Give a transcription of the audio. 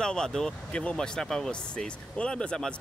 Salvador, que eu vou mostrar para vocês. Olá, meus amados.